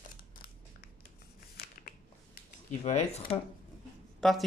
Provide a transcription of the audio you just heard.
Ce qui va être parti.